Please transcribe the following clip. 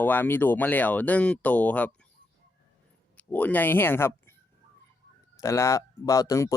ราะว่ามีลูกมาแล้วหนึ่งโตครับ โอ้ใหญ่แห้งครับ แต่ละบ่าวตึงเปิ